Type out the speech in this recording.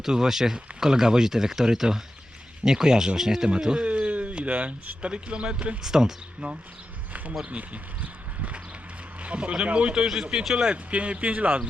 Tu właśnie kolega wozi te wektory, to nie kojarzy właśnie tematu. Ile? 4 km? Stąd. No, komorniki. Tylko że mój to już jest 5 lat.